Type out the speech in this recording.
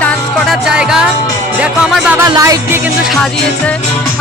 Dance করার জায়গা। দেখো আমার বাবা লাইট দিয়ে কিন্তু সাজিয়েছে।